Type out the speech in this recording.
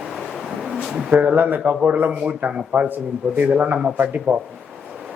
இப்போ இதெல்லாம் இந்த கப்போர்டெல்லாம் மூடிட்டாங்க, பால் சீலிங் போட்டு. இதெல்லாம் நம்ம கட்டி பார்ப்போம்.